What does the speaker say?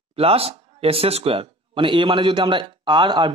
plus S square. মানে এ মানে যদি আমরা আর আর।